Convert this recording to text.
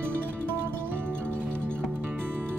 (no speech)